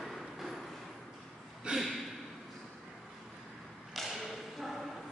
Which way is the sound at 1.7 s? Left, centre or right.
Centre.